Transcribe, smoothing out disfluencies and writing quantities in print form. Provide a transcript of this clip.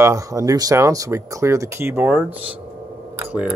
A new sound, so we clear the keyboards. Clear.